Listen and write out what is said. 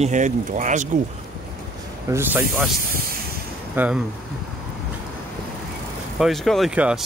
Head in Glasgow. There's a cyclist. Oh, he's got like a